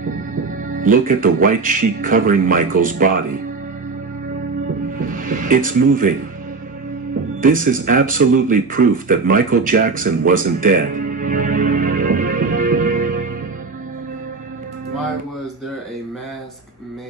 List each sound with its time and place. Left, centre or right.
0.7 s speech: right
4.8 s music: right
7.4 s speech: right